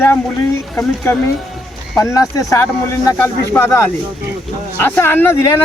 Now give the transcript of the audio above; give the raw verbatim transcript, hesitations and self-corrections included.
त्या मुली कमीत कमी पन्नास ते साठ मुलींना काल विषबाधा आली. असं अन्न दिल्यानंतर.